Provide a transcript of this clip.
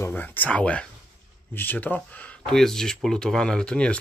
Całe. Widzicie to? Tu jest gdzieś polutowane, ale to nie jest.